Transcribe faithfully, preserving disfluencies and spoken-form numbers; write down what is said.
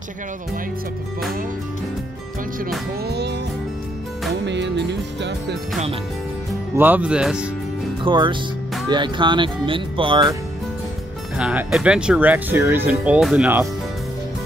Check out all the lights up above. Punching a hole. Oh man, the new stuff that's coming. Love this. Of course, the iconic Mint Bar. Uh, Adventure Rex here isn't old enough.